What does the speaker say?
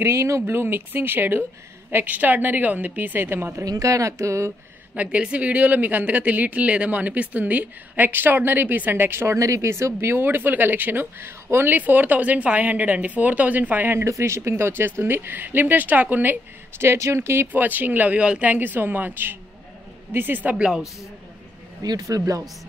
Green blue mixing shade ఎక్స్ట్రాడినరీగా ఉంది piece అయితే మాత్రం. ఇంకా నాకు తెలిసి వీడియోలో మీకు అంతగా తెలియట్లేదేమో అనిపిస్తుంది. ఎక్స్ట్రాడినరీ పీస్ అండి, extraordinary piece, beautiful collection. Only 4500 అండి. 4500 ఫ్రీ షిప్పింగ్తో వచ్చేస్తుంది. లిమిటెడ్ స్టాక్ ఉన్నాయి. Stay tune, keep watching. Love you all. Thank you so much. This is the blouse, beautiful blouse.